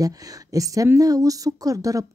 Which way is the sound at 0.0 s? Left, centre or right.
Right.